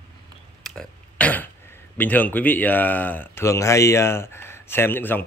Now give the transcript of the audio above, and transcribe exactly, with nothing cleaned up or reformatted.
Bình thường quý vị thường hay xem những dòng.